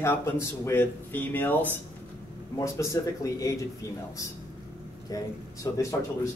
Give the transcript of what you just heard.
Happens with females, more specifically aged females. Okay, so they start to lose